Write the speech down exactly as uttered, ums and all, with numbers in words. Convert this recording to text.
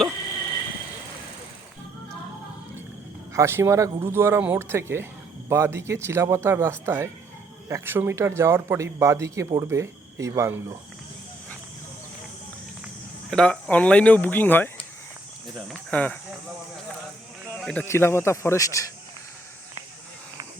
হাসিমারা গুরুদুয়ারা মোড় থেকে বাঁদিকে চিলাপাতার রাস্তায় একশো মিটার যাওয়ার পরেই বাঁদিকে পড়বে এই বাংলো। এটা অনলাইনেও বুকিং হয়। হ্যাঁ, এটা চিলাপাতা ফরেস্ট।